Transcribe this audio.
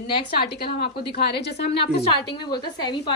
Next article हम आपको दिखा रहे हैं, जैसे हमने आपको स्टार्टिंग में बोलता सेमी।